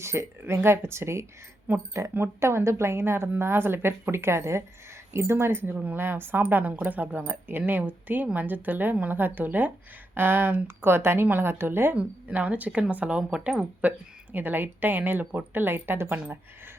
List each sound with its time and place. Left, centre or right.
0.0 s a woman's voice: right
5.6 s speech: right
11.9 s speech: right
14.3 s speech: right
16.0 s speech: right